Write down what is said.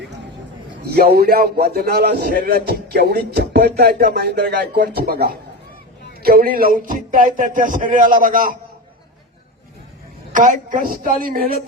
एवढ्या वजनाला शरीराची केवढी चपळता आहे त्या महेंद्र गायकवाडची बघा, केवढी लवचिकता आहे त्याच्या शरीराला बघा, काय कष्ट आणि मेहनत.